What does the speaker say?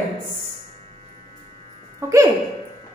Okay.